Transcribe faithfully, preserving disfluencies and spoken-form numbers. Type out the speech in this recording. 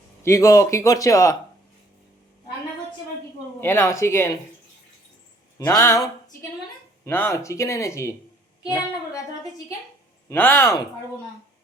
কি গো, কি করছো? রান্না করছি, আবার কি করবো? এ নাও চিকেন, নাও। চিকেন মানে? নাও, চিকেন এনেছি। কে রান্না করবে এত রাতে চিকেন? নাও। পারবো না।